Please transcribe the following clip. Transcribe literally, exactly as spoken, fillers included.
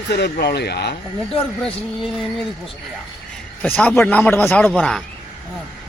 Server ப்ராப்ளம்யா. Network பிரச்சனை, என்ன எதுக்கு போக சொல்றியா? இப்போ சாப்பாடு நான் மட்டுமா சாப்பிட போகிறேன்? ஆ.